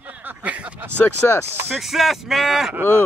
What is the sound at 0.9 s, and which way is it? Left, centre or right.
Speech, left.